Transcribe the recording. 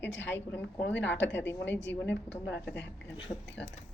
যাই করুন, আমি কোনোদিন আটাতে হাত দিই, মনে হয় জীবনে প্রথমবার আটাতে হাত দিলাম, সত্যি কথা।